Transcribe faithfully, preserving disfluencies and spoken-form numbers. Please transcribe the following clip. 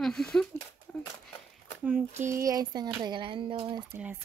Aquí ahí están arreglando este, las